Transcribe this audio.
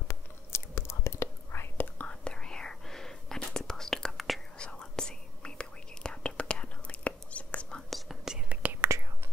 You plop it right on their hair, and it's supposed to come true. So let's see. Maybe we can catch up again in like 6 months and see if it came true.